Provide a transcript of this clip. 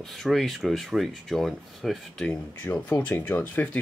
3 screws for each joint, 14 joints, 50